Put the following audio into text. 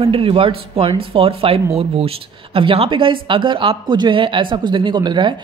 Rewards points for 5 more boost. अब यहाँ पे गाइस अगर आपको जो है ऐसा कुछ देखने को मिल रहा है।